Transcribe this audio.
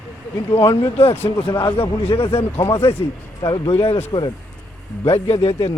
কিন্তু অন তো অ্যাকশন করছে না। আজকে পুলিশের কাছে আমি ক্ষমা চাইছি, তারা দৈরা অ্যারেস্ট করেন, ব্যাগ গিয়ে দিতে।